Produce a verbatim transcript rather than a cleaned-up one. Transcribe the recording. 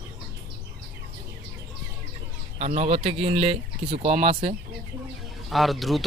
আর নগদে কিনলে কিছু কম আছে। আর দ্রুত।